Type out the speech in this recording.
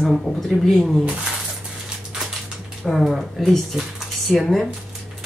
Употреблении листьев сенны.